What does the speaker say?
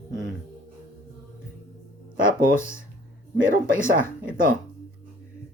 Tapos, meron pa isa. Ito.